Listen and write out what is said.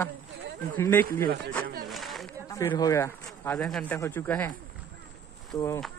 घूमने के लिए। फिर हो गया, आधा घंटा हो चुका है। तो।